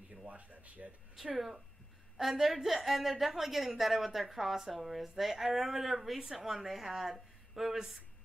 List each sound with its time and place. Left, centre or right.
0.1 s speech: right
1.1 s a woman's voice: centre